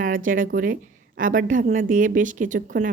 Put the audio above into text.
নাড়াচাড়া করে আবার ঢাকনা দিয়ে বেশ কিছুক্ষণ।